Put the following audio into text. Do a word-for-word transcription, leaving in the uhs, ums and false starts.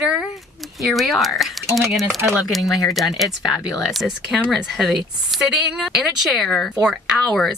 Here we are. Oh my goodness, I love getting my hair done. It's fabulous. This camera is heavy. Sitting in a chair for hours.